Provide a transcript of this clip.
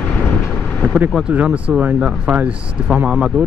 E por enquanto o Jamerson ainda faz de forma amadora.